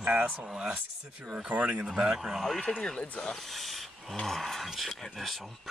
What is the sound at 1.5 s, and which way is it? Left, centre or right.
Speech, right.